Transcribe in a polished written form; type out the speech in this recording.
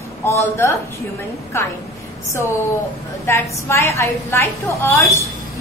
All the humankind. So that's why I would like to urge.